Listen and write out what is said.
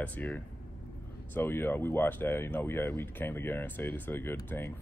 Last year. So, you know, we watched that, you know, we came together and said this is a good thing.